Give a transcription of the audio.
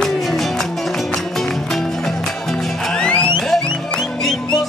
A ver,